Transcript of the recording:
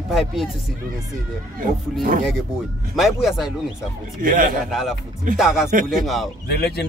Pipe yethu silungisile, hopefully ngeke buye. Mayibuya sayilungisa futhi. Siyadlala futhi. Udaka sivule ngawo. The legend.